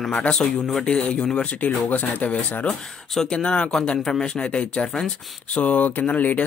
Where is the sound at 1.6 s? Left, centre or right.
Left.